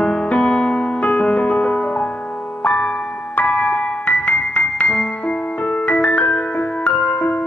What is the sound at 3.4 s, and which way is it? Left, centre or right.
Music, centre.